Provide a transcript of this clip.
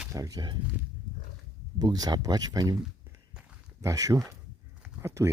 Także Bóg zapłać, Pani Basiu. A tu